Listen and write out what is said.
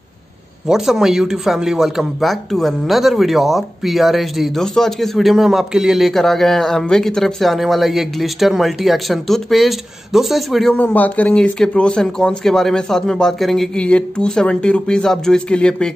What's up my YouTube family, welcome back to another video of PRHD। दोस्तों आज के इस वीडियो में हम आपके लिए लेकर आ गए हैं एमवे की तरफ से आने वाला ये ग्लिस्टर multi action toothpaste. दोस्तों इस वीडियो में हम बात करेंगे इसके pros and cons के बारे में, साथ में बात करेंगे कि ये 270 रुपीज़ आप जो इसके लिए पे